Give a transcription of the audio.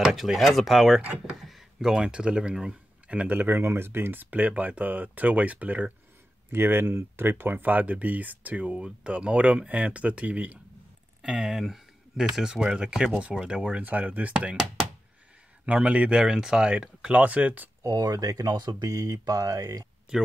That actually has the power going to the living room. And then the living room is being split by the two-way splitter, giving 3.5 dBs to the modem and to the TV. And this is where the cables were. They were inside of this thing. Normally they're inside closets, or they can also be by your